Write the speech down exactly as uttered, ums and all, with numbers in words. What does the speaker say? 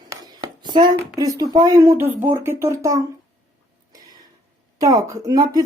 Все, приступаємо до зборки торта. Так, на.